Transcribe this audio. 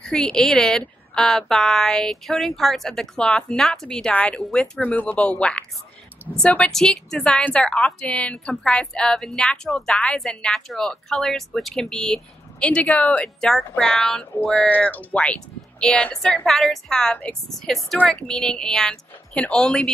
Created by coating parts of the cloth not to be dyed with removable wax. So batik designs are often comprised of natural dyes and natural colors, which can be indigo, dark brown, or white. And certain patterns have historic meaning and can only be